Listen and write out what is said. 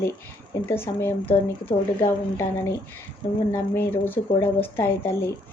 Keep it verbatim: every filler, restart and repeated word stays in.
ఎంతో సమయంతో నీకు తోడుగా ఉంటానని నువ్వు నమ్మే రోజు కూడా వస్తాయి తల్లి.